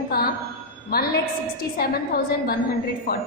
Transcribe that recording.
का 1,67,140।